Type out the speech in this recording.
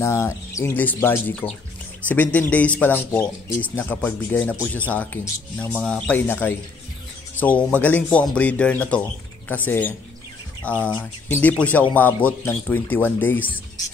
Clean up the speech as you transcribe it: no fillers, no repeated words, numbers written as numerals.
Na English budgie ko. 17 days pa lang po is nakapagbigay na po siya sa akin ng mga painakay. So magaling po ang breeder na to kasi hindi po siya umabot ng 21 days.